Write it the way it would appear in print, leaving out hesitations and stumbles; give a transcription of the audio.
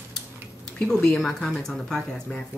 People be in my comments on the podcast mad.